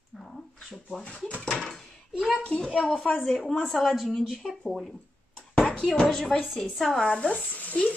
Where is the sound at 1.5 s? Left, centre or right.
Centre.